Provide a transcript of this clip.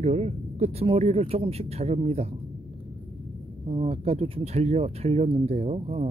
끄트머리를 조금씩 자릅니다. 아까도 좀 잘렸는데요.